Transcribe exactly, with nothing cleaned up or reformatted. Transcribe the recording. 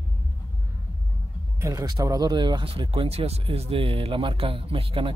El restaurador de bajas frecuencias es de la marca mexicana.